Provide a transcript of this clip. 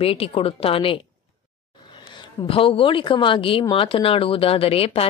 ಭೇಟಿ ಕೊಡುತ್ತಾನೆ. ಭೌಗೋಳಿಕವಾಗಿ ಮಾತನಾಡುವುದಾದರೆ.